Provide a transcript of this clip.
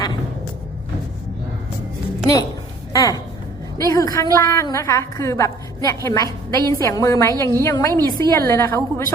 นี่ นี่คือข้างล่างนะคะ คือแบบเนี่ยเห็นไหมได้ยินเสียงมือไหมอย่างนี้ยังไม่มีเสี้ยนเลยนะคะคุณผู้ชม